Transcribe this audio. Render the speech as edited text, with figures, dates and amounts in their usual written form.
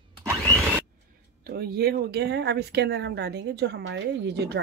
तो ये हो गया है। अब इसके अंदर हम डालेंगे जो हमारे ये जो ड्राई।